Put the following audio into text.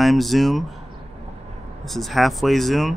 Zoom. This is halfway zoom.